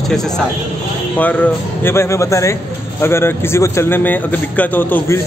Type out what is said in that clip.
6 से 7। और ये भाई हमें बता रहे अगर किसी को चलने में अगर दिक्कत हो तो व्हील।